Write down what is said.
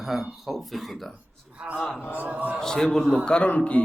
খৌফে খুদা। সে বলল, কারণ কি?